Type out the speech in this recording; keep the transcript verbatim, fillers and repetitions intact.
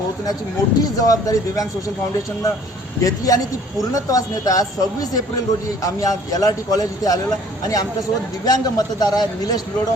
पोहोचण्याची मोठी जबाबदारी दिव्यांग सोशल फाउंडेशननं घेतली आणि ती पूर्णत्वास नेत आहे. आज सव्वीस एप्रिल रोजी आम्ही आज L R T college इथे आलेलो आहे आणि आमच्यासोबत दिव्यांग मतदार आहे निलेश लोडो.